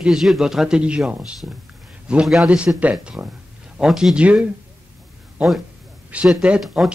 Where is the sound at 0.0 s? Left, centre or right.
Centre.